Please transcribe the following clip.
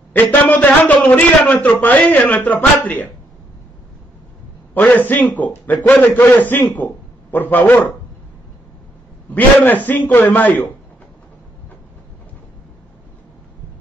Estamos dejando morir a nuestro país, a nuestra patria. Hoy es 5. Recuerden que hoy es 5, por favor. Viernes 5 de mayo.